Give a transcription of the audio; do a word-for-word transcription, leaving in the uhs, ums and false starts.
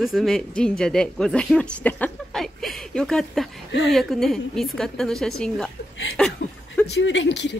すすめ神社でございました。はい、よかった。ようやくね、見つかったの、写真が。充電切れ。